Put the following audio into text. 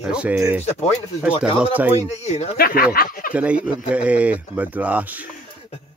It's the point if there's no camera time. Pointing at you, you know? So tonight we've got Madras.